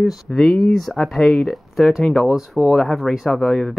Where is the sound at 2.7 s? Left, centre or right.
Centre.